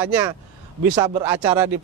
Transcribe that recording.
Hanya bisa beracara di